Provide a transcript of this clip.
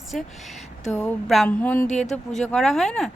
তো ব্রাহ্মণ দিয়ে তো পুজো করা হয় না।